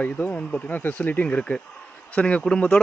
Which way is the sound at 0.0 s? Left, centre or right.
Left.